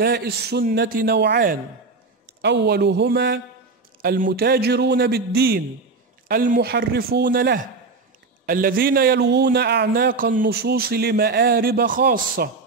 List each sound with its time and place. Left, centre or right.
0.0 s a man's voice: right